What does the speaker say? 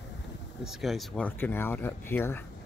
This guy's working out up here.